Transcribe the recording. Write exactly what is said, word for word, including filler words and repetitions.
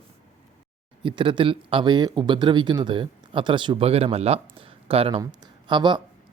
ഇത്തരത്തിൽ അവയെ ഉപദ്രവിക്കുന്നത് അത്ര ശുഭകരമല്ല. കാരണം അവ.